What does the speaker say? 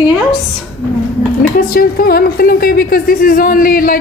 Else? Any questions? Come on, magtanong kayo because this is only like